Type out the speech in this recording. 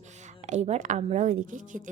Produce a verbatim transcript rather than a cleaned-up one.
এবার আমরাও এদিকে খেতে।